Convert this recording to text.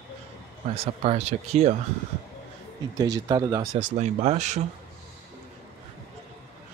Com essa parte aqui, ó, interditada, dá acesso lá embaixo.